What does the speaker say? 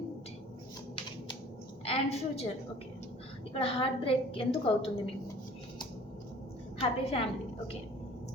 And future. Okay, ఇక్కడ heart break ఎందుకు అవుతుంది మీకు? Happy family. Okay.